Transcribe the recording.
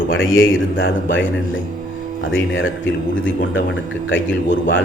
படையே இருந்தாலும் பயனில்லை. அதே நேரத்தில் உறுதி கொண்டவனுக்கு கையில் ஒரு வாள்.